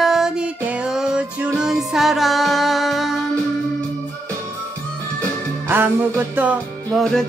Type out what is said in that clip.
편이 되어주는 사람. 아무것도 모르.